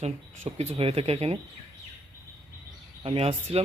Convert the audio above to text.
সব কিছু হয়ে থাকে এখানে। আমি আসছিলাম।